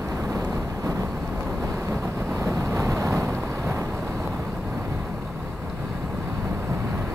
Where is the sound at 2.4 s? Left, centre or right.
Right.